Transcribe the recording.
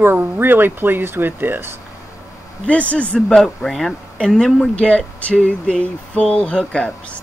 We're really pleased with this. This is the boat ramp, and then we get to the full hookups.